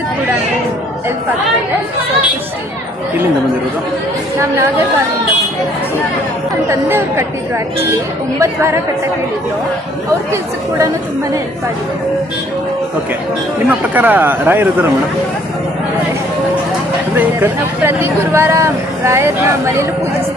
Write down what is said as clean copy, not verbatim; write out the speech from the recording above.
ಕೂಡ ಹೆಲ್ಪ್ ಆಗ್ತಾಯಿದೆ. ಸೊ ಖುಷಿ. ಎಲ್ಲಿಂದ ಬಂದಿರೋದು? ನಾವು ನಾಗರಬಾವಿಯಿಂದ ಬಂದಿದ್ದೀವಿ. ನಮ್ಮ ತಂದೆಯವ್ರು ಕಟ್ಟಿದ್ರು. ಆ್ಯಕ್ಚುಲಿ 9 ವಾರ ಕಟ್ಟಕ್ಕೆ ಹೇಳಿದ್ರು. ಅವ್ರ ಕೆಲ್ಸಕ್ಕೆ ಕೂಡ ತುಂಬಾ ಹೆಲ್ಪ್ ಆಗಿದೆ. ಓಕೆ, ನಿಮ್ಮ ಪ್ರಕಾರ ರಾಯರಿದ್ದಾರ ಮೇಡಮ್? ಅಂದರೆ ನಾವು ಪ್ರತಿ ಗುರುವಾರ ರಾಯರ್ನ ಮನೇಲೂ ಪೂಜಿಸ್ತೀವಿ.